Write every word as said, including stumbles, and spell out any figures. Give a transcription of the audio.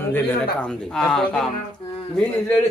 काम दे। हाँ, काम। मीन।